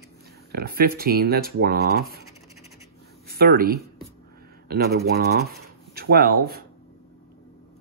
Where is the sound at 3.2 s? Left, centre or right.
Right.